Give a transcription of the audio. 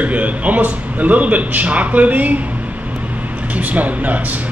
Good. Almost a little bit chocolatey. I keep smelling nuts.